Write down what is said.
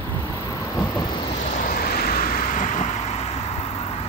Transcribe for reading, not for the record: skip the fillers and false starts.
(no speech)